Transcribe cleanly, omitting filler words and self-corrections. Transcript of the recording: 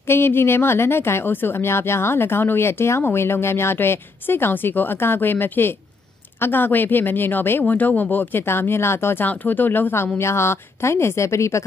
ကရင်ပြည်နယ်မှာလက်နက်ကိုင်အုပ်စုအများအပြားဟာ၎င်းတို့ရဲ့တရားမဝင်လုပ်ငန်းများအတွက်စစ်ကောင်စီကိုအကာအကွယ်အဖြစ်မမြင်တော့ဘဲဝန်ထုပ်ဝန်ပိုးအဖြစ်သာမြင်လာသောကြောင့်ထိုသို့လှုပ်ဆောင်မှုများဟာထိုင်းနယ်စပ်ပဋိပက္ခ။